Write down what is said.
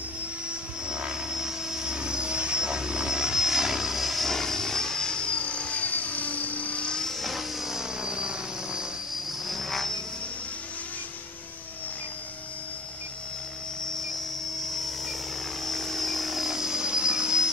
(no speech)